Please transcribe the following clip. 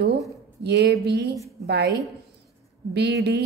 AB by BD.